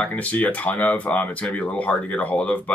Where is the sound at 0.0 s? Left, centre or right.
Left.